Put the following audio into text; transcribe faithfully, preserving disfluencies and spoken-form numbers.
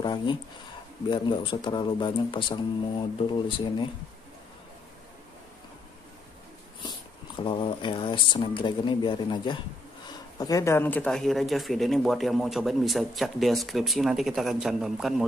Kurangi biar nggak usah terlalu banyak pasang modul di sini. Kalau E A S Snapdragon ini biarin aja. Oke, dan kita akhiri aja video ini. Buat yang mau cobain bisa cek deskripsi, nanti kita akan cantumkan.